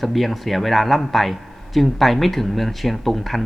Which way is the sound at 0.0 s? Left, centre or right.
Centre.